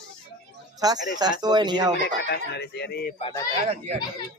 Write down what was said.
છાસ છાસ તો હોય નહીં આવો. ખટાશ નડે છે. અરે પાડા.